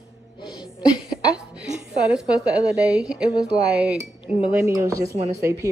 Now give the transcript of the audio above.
I saw this post the other day. It was like, millennials just want to say period.